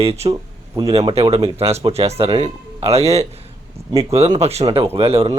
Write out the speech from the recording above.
చేయొచ్చు. పుంజుని ఎమ్మటే కూడా మీకు ట్రాన్స్పోర్ట్ చేస్తారని. అలాగే మీకు కుదరని పక్షం అంటే ఒకవేళ ఎవరన్నా.